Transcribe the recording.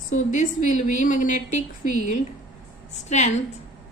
So this will be magnetic field strength.